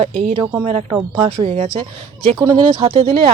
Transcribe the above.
এই রকমের একটা অভ্যাস হয়ে গেছে, যে কোনো জিনিস হাতে দিলে।